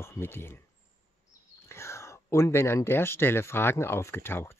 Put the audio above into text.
Mit denen. Und wenn an der Stelle Fragen aufgetaucht